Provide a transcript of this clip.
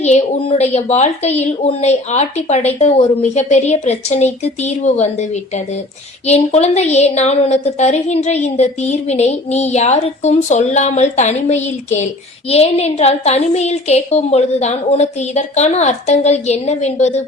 உன்னுடைய வாழ்க்கையில் உன்னை ஆட்டி படைத்த ஒரு மிகப்பெரிய பிரச்சனைக்கு தீர்வு வந்துவிட்டது. என் குழந்தையே, நான் உனக்கு தருகின்ற இந்த தீர்வினை நீ யாருக்கும் சொல்லாமல் தனிமையில் கேள். ஏனென்றால் தனிமையில் கேட்கும் பொழுதுதான் உனக்கு இதற்கான அர்த்தங்கள் என்னவென்பது.